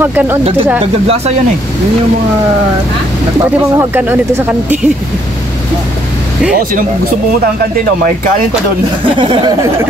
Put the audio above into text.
Magkanon dito sa Dagdag lasa yan eh. Yun yung mga Pwede manguhag kanon dito sa kantin. Oh, sino gusto pumunta ng kantin, oh, may kanin pa doon.